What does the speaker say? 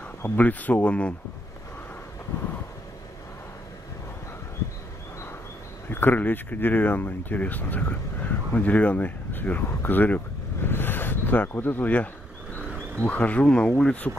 Облицован он. И крылечко деревянное, интересно такое. Ну, деревянный сверху козырек. Так, вот это я выхожу на улицу.